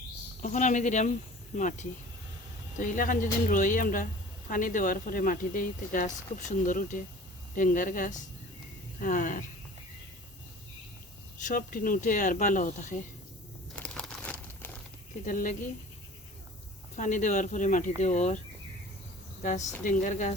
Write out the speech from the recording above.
এখন আমি দিলাম মাটি। তো এইলাখান যদি রই আমরা পানি দেওয়ার পরে মাটি দিই, তো গাছ খুব সুন্দর উঠে, ডেঙ্গার গাছ, আর সব টিন উঠে আর ভালোও থাকে। এটার লাগি পানি দেওয়ার পরে মাটি দেওয়ার গাছ, ডেঙ্গার গাছ।